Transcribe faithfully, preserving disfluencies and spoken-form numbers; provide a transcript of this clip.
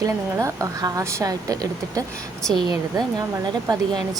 നിങ്ങൾ ഹാർഷായിട്ട് എടുത്തിട്ട് ചെയ്യരുത്. ഞാൻ വളരെ പതിയെയാണ്.